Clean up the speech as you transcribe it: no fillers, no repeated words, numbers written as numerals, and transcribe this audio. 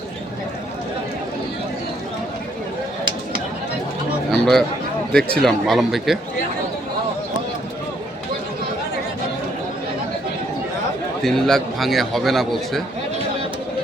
আমরা দেখছিলাম আলম ভাইকে। 3 লাখ ভাঙে হবে না বলছে।